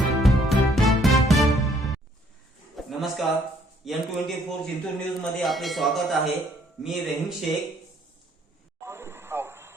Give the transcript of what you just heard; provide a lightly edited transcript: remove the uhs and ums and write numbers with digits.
नमस्कार, N24 Jintur news मध्ये आपले स्वागत आहे. मी रहीम शेख. हो.